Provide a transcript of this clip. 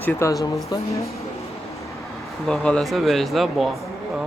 Etajimizda yine, xudo xohlasa, bejlar bor.